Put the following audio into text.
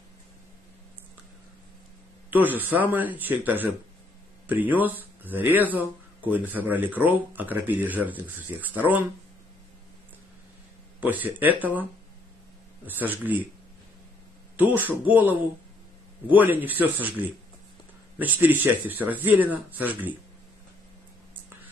То же самое человек также принес, зарезал, коины собрали кровь, окропили жертвенник со всех сторон. После этого сожгли тушу, голову, голени, все сожгли. На 4 части все разделено, сожгли.